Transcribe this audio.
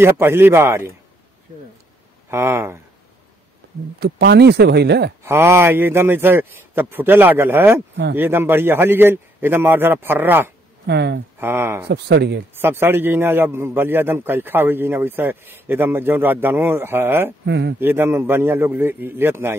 यह पहली बार। हाँ। तो पानी से भइल है? हाँ, ये एकदम ऐसे तब फूटे लागल है। हाँ। ये एकदम बढ़िया हल गेल, एकदम मार धरा फर्रा। हाँ। हाँ, सब सड़ गेल। सब सड़ गई ना, जब बलिया एकदम कैखा हो गई ना, वैसे एकदम जो दनो है एकदम बढ़िया लोग लेत नहीं।